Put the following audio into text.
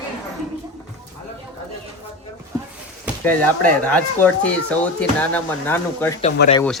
Guys, આપણે રાજકોટથી સૌથી નાનામાં નાનું કસ્ટમર આવ્યું છે.